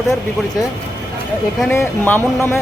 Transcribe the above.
রোডের বিপরীতে। এখানে মামুন নামে।